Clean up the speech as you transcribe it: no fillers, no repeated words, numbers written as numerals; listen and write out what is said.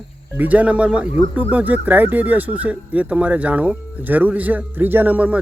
બીજા નંબરમાં યુટ્યુબનો જે ક્રાઇટેરિયા શું છે એ તમારે જાણવો જરૂરી છે. ત્રીજા નંબરમાં.